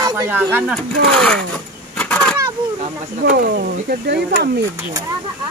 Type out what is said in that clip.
Bo, jadi pamit, bo.